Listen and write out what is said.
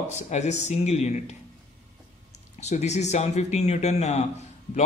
As a single unit. So this is 750 Newton block.